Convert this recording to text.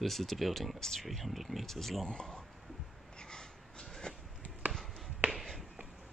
This is the building that's 300 meters long.